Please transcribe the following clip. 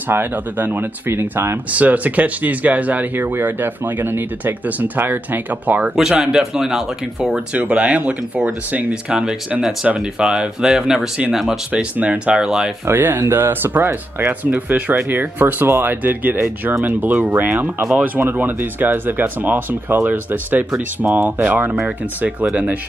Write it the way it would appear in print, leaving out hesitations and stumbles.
Hide other than when it's feeding time. So to catch these guys out of here, we are definitely going to need to take this entire tank apart, which I am definitely not looking forward to, but I am looking forward to seeing these convicts in that 75. They have never seen that much space in their entire life. Oh yeah, and surprise, I got some new fish right here. First of all, I did get a German blue ram. I've always wanted one of these guys. They've got some awesome colors. They stay pretty small. They are an American cichlid and they should